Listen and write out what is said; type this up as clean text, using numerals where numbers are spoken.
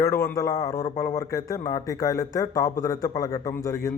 760 రూపాయల వరకు అయితే నాటికాయలు అయితే టాప్ ధర అయితే పలకటం జరిగింది.